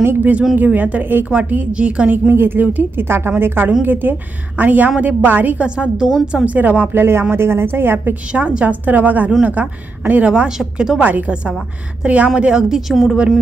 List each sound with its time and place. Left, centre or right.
0.0 s a woman's voice: right
0.6 s a woman's voice: right
2.1 s a woman's voice: right
5.6 s a woman's voice: centre
6.9 s a woman's voice: right
8.5 s a woman's voice: right
10.6 s speech: centre
11.0 s a woman's voice: right; by 13.2 s centre